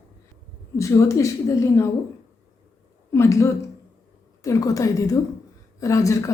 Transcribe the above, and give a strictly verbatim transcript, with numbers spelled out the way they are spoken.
ಜ್ಯೋತಿಷ್ಯದಲ್ಲಿ ನಾವು ಮೊದಲು ತಿಳ್ಕೊತಾ ಇದ್ದಿದ್ದು ರಾಜರ ಕಾಲ.